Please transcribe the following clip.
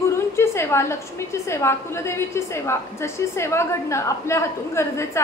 गुरूंची सेवा, लक्ष्मीची सेवा, कुलदेवीची सेवा जशी सेवा घडणं आपल्या हातून गरजेचं.